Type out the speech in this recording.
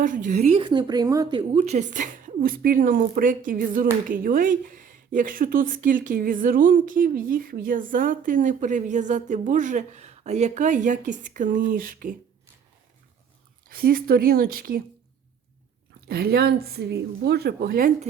Кажуть, гріх не приймати участь у спільному проєкті Візерунки UA, якщо тут скільки візерунків, їх в'язати, не перев'язати. Боже, а яка якість книжки? Всі сторіночки глянцеві. Боже, погляньте.